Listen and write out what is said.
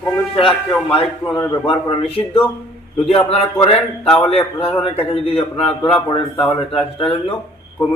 Committee ছাড়া কেউ mic কোনো ধরনের ব্যবহার করা নিষিদ্ধ। যদি আপনারা করেন তাহলে প্রশাসনের কাছে যদি আপনারা ধরা পড়েন তাহলে সেটার জন্য।